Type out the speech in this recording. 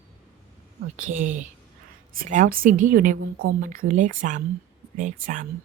โอเค เสร็จแล้วสิ่งที่อยู่ในวงกลมมันคือเลขซ้ำเลขซ้ำ